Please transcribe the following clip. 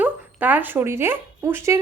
তার শরীরে পুষ্টির।